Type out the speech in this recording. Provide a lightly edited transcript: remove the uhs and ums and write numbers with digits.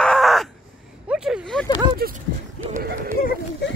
What the hell just...